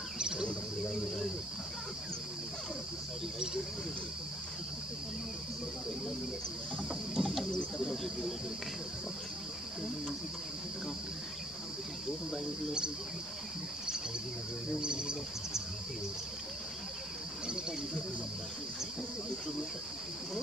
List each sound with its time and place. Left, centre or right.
0.2 s bird: centre
0.8 s speech: centre
6.9 s bird: centre
7.9 s cricket: centre
14.8 s insect: right